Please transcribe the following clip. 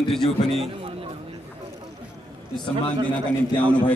मन्त्रीज्यू पनि यो सम्मान दिनका निम्ति आउनुभएको।